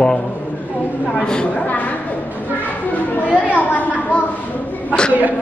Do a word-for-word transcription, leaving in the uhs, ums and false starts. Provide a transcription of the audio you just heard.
我有点玩。